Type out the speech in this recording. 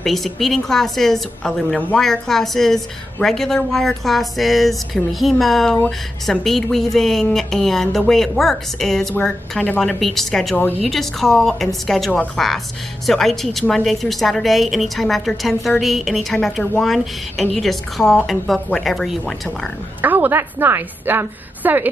Basic beading classes, aluminum wire classes, regular wire classes, kumihimo, some bead weaving, and the way it works is we're kind of on a beach schedule. You just call and schedule a class. So I teach Monday through Saturday, anytime after 10:30, anytime after 1, and you just call and book whatever you want to learn. Oh, well, that's nice. So